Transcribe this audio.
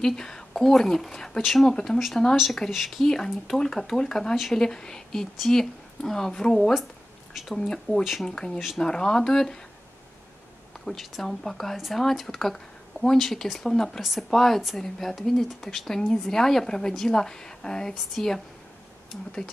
Корни. Почему? Потому что наши корешки, они только-только начали идти в рост, что мне очень, конечно, радует. Хочется вам показать, вот как кончики словно просыпаются, ребят, видите? Так что не зря я проводила все вот эти.